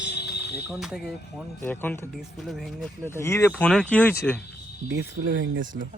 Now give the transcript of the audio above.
এখন থেকে ফোন এখন ডিসপ্লে ভেঙে গেছিল। কি রে, ফোনের কি হয়েছে? ডিসপ্লে ভেঙে গেছিল।